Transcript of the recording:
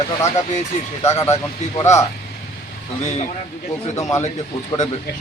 একটা টাকা পেয়েছি, সেই টাকাটা এখন কি করা, তুমি প্রকৃত মালিককে খোঁজ করে।